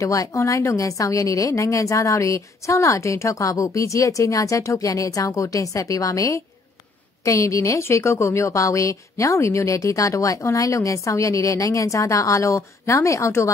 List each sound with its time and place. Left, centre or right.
0.0 s a woman's voice: left